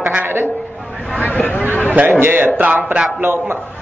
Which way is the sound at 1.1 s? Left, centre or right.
Left.